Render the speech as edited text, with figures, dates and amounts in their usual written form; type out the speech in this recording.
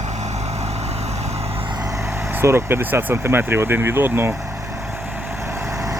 40-50 см один від одного.